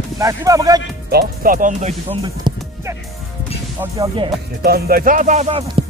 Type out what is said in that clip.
ナイスキーパー、もう一回。そう、飛んどいて、飛んどいて。オッケーオッケー。飛んどいて、そうそうそうそう。